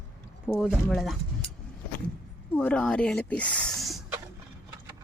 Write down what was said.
போதும், இவ்வளோதான். ஒரு 6-7 பீஸ்.